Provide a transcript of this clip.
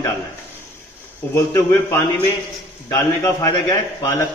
डालना है। उबलते हुए पानी में डालने का फायदा क्या है, पालक।